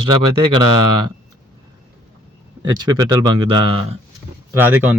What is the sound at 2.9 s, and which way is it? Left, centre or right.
Speech, centre.